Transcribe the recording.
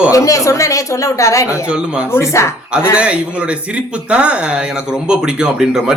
என்னைய சொன்னனே, சொல்ல விட்டாரா இல்லையா? சொல்லுமா. முழுசா. அதுதான் இவங்களுடைய சிரிப்பு தான் எனக்கு ரொம்ப பிடிக்கும் அப்படின்ற மாதிரி.